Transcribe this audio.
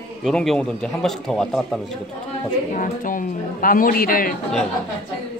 이런 경우도 이제 한 번씩 더 왔다 갔다 하면서 지금 덮어주고요. 아, 좀 마무리를. 예.